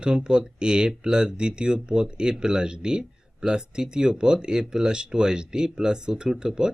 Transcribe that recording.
প্রথম পদ এ প্লাস দ্বিতীয় পদ এ plus B plus তৃতীয় পদ A plus twice B plus চতুর্থ পদ।